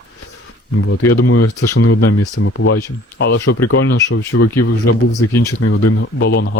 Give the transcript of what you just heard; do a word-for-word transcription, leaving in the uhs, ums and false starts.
Вот, я думаю, це ще не одне місце ми побачимо. Але що прикольно, що в чуваків вже був закінчений один балон.